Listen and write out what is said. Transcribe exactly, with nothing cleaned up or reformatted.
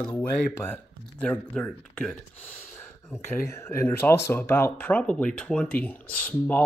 Of the way, but they're, they're good. Okay, and there's also about probably twenty small.